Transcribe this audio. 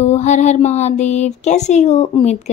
हर हर महादेव। कैसे हो? उम्मीद।